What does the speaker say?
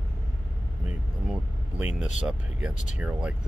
Let me lean this up against here like